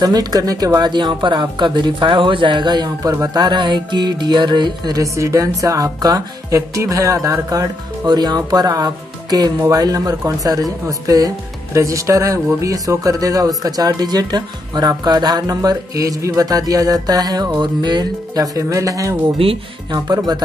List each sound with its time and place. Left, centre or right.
0.0 s speech: right
0.7 s speech: right
3.0 s speech: right
3.3 s speech: right
4.9 s speech: right
8.1 s speech: right
17.6 s speech: right
19.9 s speech: right